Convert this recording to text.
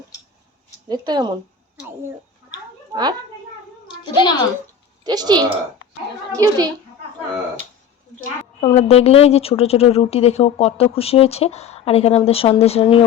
দেখতে কেমন? আর খেতে কেমন? টেস্টি? কিউটি। তোমরা দেখলেই যে ছোট ছোট রুটি দেখেও কত খুশি হয়েছে। আর এখানে আমাদের সন্দেশ রানিও।